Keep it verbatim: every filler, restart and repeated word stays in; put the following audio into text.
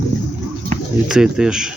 І цей теж.